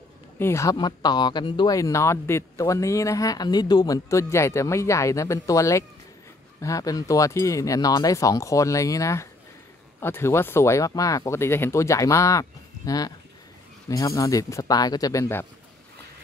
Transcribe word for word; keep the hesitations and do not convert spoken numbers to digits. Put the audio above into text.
นี่ครับมาต่อกันด้วยนอร์ดิตตัวนี้นะฮะ อันนี้ดูเหมือนตัวใหญ่แต่ไม่ใหญ่นะ เป็นตัวเล็ก นะฮะ เป็นตัวที่เนี่ยนอนได้สองคนอะไรอย่างนี้นะ ก็ถือว่าสวยมากๆ ปกติจะเห็นตัวใหญ่มากนะฮะ นี่ครับนอร์ดิตสไตล์ก็จะเป็นแบบ